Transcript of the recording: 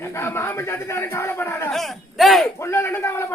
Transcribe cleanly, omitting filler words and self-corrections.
மாமன் சத்துட்டாரு, கவலைப்படாத. டேய். புள்ளலன்னு கவலைப்படாத.